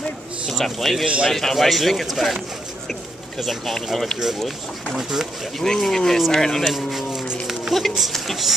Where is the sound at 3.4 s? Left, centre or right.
Centre.